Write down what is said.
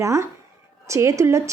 చేతుల్లో.